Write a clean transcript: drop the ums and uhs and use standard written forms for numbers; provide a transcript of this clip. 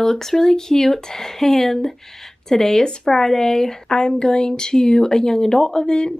It looks really cute, and today is Friday. I'm going to a young adult event.